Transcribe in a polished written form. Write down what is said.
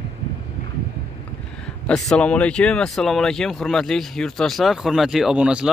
Assalomu alaykum, assalomu alaykum, hurmatli yurtdoshlar, hurmatli obunachilar.